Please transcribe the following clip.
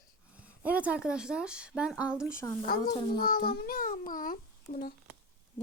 Evet arkadaşlar, ben aldım şu anda, avatarımı Ama bunu yaptım. alamam ama. Bunu.